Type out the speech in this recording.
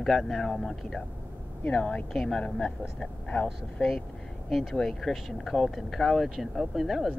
Gotten that all monkeyed up. You know, I came out of a Methodist house of faith into a Christian cult in college, and openly that was